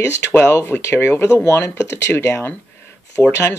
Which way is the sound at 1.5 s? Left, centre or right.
Left.